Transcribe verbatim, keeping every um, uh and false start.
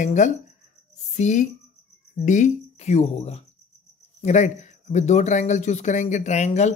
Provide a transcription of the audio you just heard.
Angle C D Q होगा, right. अभी दो ट्रायंगल चूज करेंगे, ट्रायंगल।